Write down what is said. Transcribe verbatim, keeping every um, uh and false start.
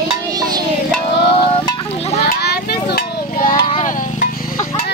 Ilog, ang lahat ng sugat.